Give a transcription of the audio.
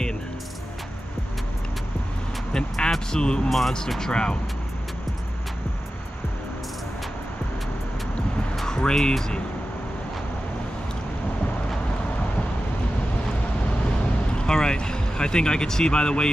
An absolute monster trout. Crazy. All right, I think I could see by the way